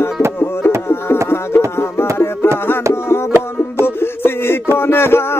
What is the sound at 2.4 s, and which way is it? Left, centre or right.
Music, left.